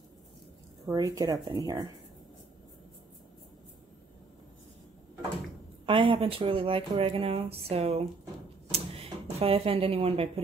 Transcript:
Break it up in here. I happen to really like oregano, so if I offend anyone by putting